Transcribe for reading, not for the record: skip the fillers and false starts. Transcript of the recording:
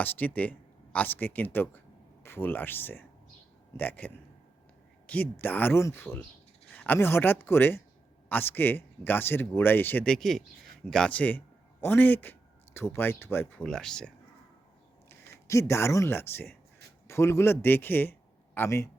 গাছটিতে আজকে কিন্তু ফুল আসছে। দেখেন কি দারুণ ফুল। আমি হঠাৎ করে আজকে গাছের গোড়ায় এসে দেখি গাছে অনেক থোপায় থোপায় ফুল আসছে। কি দারুণ লাগছে ফুলগুলো দেখে। আমি।